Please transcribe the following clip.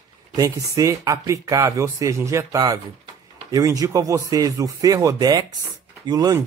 Tem que ser aplicável, ou seja, injetável. Eu indico a vocês o Ferrodex e o